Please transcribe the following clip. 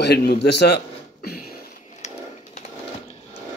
Go ahead and move this up.